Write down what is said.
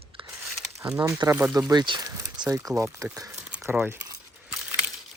А нам треба добити цей клаптик, край.